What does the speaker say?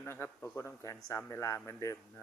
นะครับประคบน้ำแข็ง3เวลาเหมือนเดิมนะ